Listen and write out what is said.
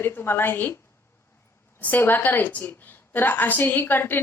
तुम्हाला ही सेवा करायची. तर अशी ही कंटिन्यू.